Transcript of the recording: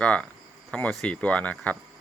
ก็ทั้งหมด 4 ตัวนะครับ